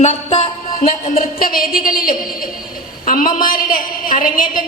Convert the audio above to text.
നൃത്തവേദികളിലും അമ്മമാരുടെ അരങ്ങേറ്റം.